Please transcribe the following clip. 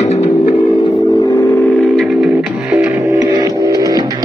(no speech)